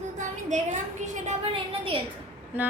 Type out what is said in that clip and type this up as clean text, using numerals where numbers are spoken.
তো আমি দেখলাম কি সেটা আবার এনে দিয়েছে। না।